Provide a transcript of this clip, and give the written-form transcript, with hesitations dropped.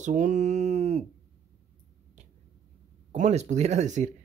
Un... ¿Cómo les pudiera decir?